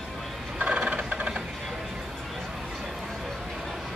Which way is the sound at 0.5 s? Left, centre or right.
Right.